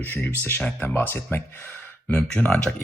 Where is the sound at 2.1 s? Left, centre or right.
Centre.